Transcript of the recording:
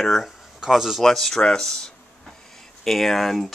Causes less stress, and